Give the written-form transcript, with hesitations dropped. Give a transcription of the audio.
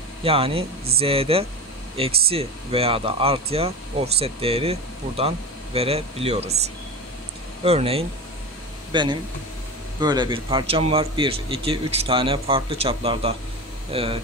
Yani Z'de eksi veya da artıya offset değeri buradan verebiliyoruz. Örneğin benim böyle bir parçam var. 1, 2, 3 tane farklı çaplarda.